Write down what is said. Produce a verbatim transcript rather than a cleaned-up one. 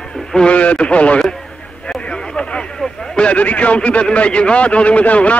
voor uh, te volgen. Maar ja, door die kramp viel dat een beetje in het water, want ik moest helemaal van.